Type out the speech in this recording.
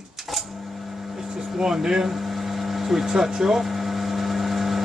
Let's just wind down so we touch off.